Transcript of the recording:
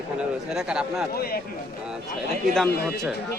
এখানে রয়েছে, এটা কার আপনার? আচ্ছা, এটা কি দাম হচ্ছে?